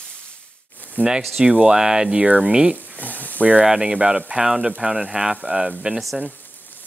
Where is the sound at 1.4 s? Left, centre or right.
Centre.